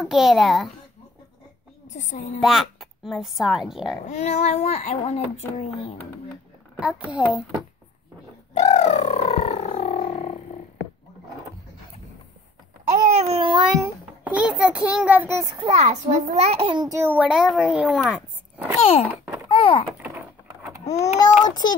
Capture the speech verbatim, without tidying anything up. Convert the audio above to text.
Get a back massager. No, I want I want a dream. Okay. Hey everyone, he's the king of this class. Let's let him do whatever he wants. Eh, eh. No teacher.